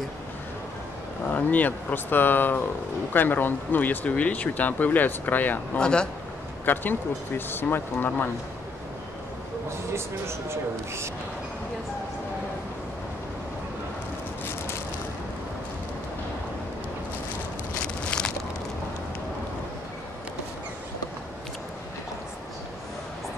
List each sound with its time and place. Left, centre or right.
1.3 s speech: centre
5.8 s speech: centre
6.6 s speech: left
9.9 s speech: right
17.8 s walk: centre